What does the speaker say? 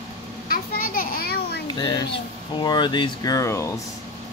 I found the one. There's four of these girls.